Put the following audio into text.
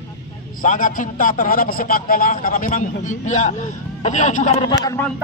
Sangat cinta terhadap sepak bola karena memang beliau juga merupakan mantan.